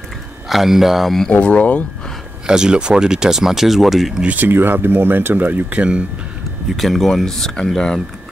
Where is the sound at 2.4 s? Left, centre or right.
Centre.